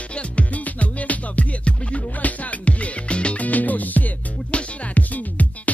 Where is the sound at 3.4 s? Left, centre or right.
Left.